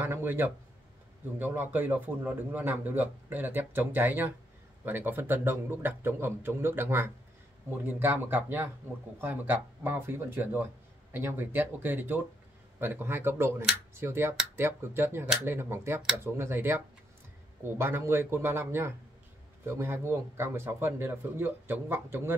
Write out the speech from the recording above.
350 nhập, dùng cho loa cây, loa phun, loa đứng, loa nằm đều được. Đây là tép chống cháy nhá. Và này có phân tần đồng đúc đặc chống ẩm chống nước đàng hoàng. 1000k một cặp nhá, một củ khoai một cặp, bao phí vận chuyển rồi. Anh em về test ok thì chốt. Và này có hai cấp độ này, siêu tép, tép cực chất nhá, gặt lên là mỏng tép, gặt xuống là dày tép. Củ 350 côn 35 nhá. Phễu 12 vuông, cao 16 phân, đây là phễu nhựa chống vọng chống ngân.